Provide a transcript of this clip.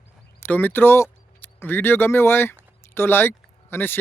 તો મિત્રો, વિડીયો ગમ્યો હોય તો લાઈક અને શેર.